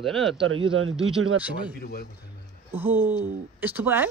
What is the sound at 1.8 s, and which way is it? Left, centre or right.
Speech, left.